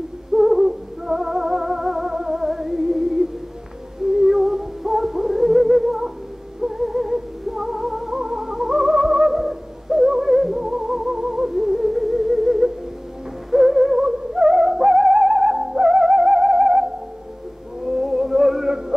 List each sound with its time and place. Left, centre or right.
0.3 s a sound: centre
0.7 s music: centre
18.7 s music: centre